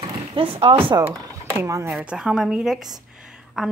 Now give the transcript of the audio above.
This also came on there. It's a Homemedics. I'm